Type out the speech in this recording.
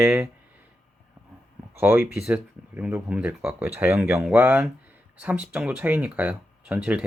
거의 비슷 그 정도 보면 될 것 같고요. 자연경관 30 정도 차이니까요. 전체를.